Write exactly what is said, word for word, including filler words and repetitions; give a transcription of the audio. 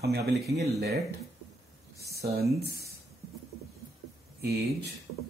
हम यहाँ पे लिखेंगे late sons as.